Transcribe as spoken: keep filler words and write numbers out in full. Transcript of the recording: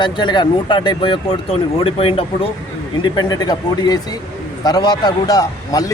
అంచెలుగా నూట డెబ్బై ఒక్క ఓటుతో ఓడిపోయినప్పుడు ఇండిపెండెంట్గా పోటీ చేసి తర్వాత కూడా మళ్ళీ.